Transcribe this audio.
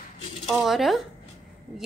और।